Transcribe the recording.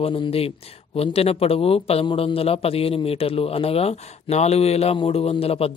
ఉంది. వంతెన పొడవు 1315 మీటర్లు, అనగా 4314.